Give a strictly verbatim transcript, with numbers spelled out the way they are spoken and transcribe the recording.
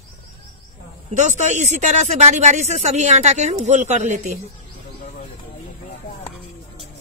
दोस्तों इसी तरह से बारी बारी से सभी आटा के हम गोल कर लेते हैं।